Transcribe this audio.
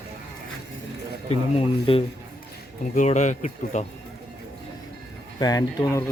പിന്നെ മുണ്ട് നമുക്കിവിടെ കിട്ടും കേട്ടോ. പാൻറ് ഇട്ട് പോകുന്നവർക്ക്.